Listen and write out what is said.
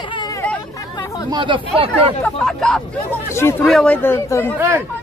Motherfucker! She threw away the Hey!